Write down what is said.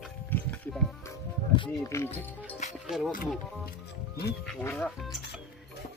Kita. Di, di. Pero wag mo. Ura.